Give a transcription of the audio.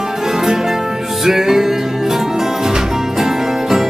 Yüzüm.